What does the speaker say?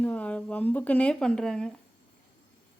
வம்புக்குன்னே பண்ணுறாங்க.